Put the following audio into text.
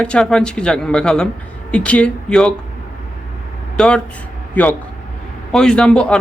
Çarpan çıkacak mı bakalım. 2 yok. 4 yok. O yüzden bu